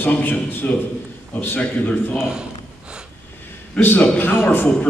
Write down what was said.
Assumptions of secular thought. This is a powerful